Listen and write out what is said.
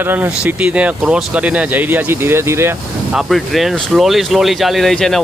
સિટીને cross કરીને જઈ રહ્યા છીએ ધીરે ધીરે. આપણી train slowly slowly ચાલી રહી છે અને.